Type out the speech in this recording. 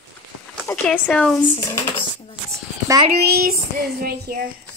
Okay, so batteries is right here.